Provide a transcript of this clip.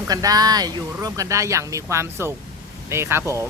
กันได้อยู่ร่วมกันได้อย่างมีความสุขนี่ครับผม